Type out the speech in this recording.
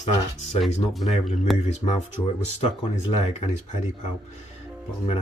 That, so he's not been able to move his mouth jaw. It was stuck on his leg and his pedipalp, but I'm going to